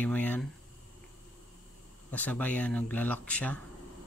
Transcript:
Mo yan. Kasabay yan, nagla-lock siya.